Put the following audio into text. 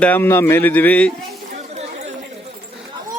ಡ್ಯಾಮ್ನ ಮೇಲಿದ್ದೀವಿ.